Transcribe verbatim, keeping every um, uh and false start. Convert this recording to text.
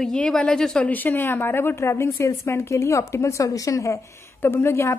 ये वाला जो सॉल्यूशन है हमारा वो ट्रैवलिंग सेल्समैन के लिए ऑप्टिमल सॉल्यूशन है। तो अब हम लोग यहाँ।